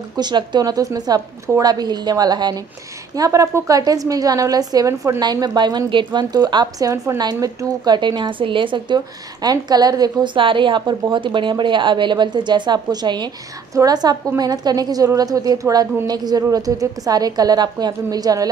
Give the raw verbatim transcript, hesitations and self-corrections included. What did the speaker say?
कुछ रखते हो ना तो उसमें से आप थोड़ा भी हिलने वाला है नहीं। यहाँ पर आपको कर्टन्स मिल जाने वाला है seven four nine में by one get one, तो आप seven four nine में टू कर्टन यहाँ से ले सकते हो। एंड कलर देखो सारे यहाँ पर बहुत ही बढ़िया बढ़िया अवेलेबल थे, जैसा आपको चाहिए। थोड़ा सा आपको मेहनत करने की ज़रूरत होती है, थोड़ा ढूंढने की ज़रूरत होती है, सारे कलर आपको यहाँ पे मिल जाने वाला है।